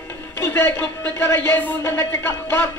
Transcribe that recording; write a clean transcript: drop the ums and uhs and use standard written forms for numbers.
तुझे गुप्तचर येऊन नचका वार्ता.